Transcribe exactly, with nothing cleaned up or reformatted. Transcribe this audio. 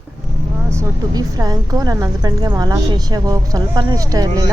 So to B ಫ್ರ್ಯಾಂಕು, ನನ್ನ ಹಸ್ಬೆಂಡ್ಗೆ mall of ಏಷ್ಯಾಗೆ ಹೋಗೋಕೆ ಸ್ವಲ್ಪನೂ ಇಷ್ಟ ಇರಲಿಲ್ಲ.